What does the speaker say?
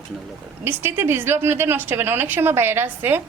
বৃষ্টিতে ভিজলেও আপনাদের নষ্ট হবে না। অনেক সময় বাইরে আছে।